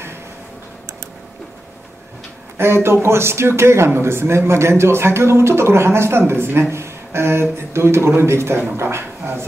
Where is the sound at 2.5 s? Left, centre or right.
Right.